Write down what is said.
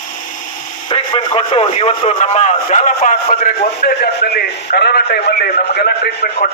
Treatment ಕೊಟ್ಟು ಇವತ್ತು ನಮ್ಮ ಜಾಲಪ್ಪ ಆಸ್ಪತ್ರೆಗೆ ಒಂದೇ ಜಾಗದಲ್ಲಿ ಕರೋನಾ ಟೈಮಲ್ಲಿ ನಮಗೆಲ್ಲ ಟ್ರೀಟ್ಮೆಂಟ್ ಕೊಟ್ಟು.